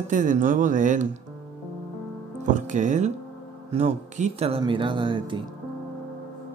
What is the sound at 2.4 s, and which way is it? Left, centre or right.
Speech, right.